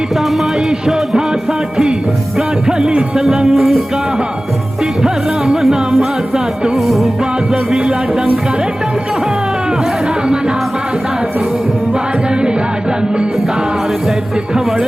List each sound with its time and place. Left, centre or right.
0.7 s music: centre
2.6 s music: centre
7.7 s music: centre
12.3 s music: right